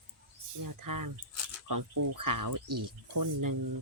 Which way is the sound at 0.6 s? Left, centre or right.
Right.